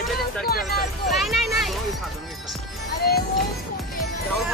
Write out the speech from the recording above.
नहीं नहीं। अरे वो।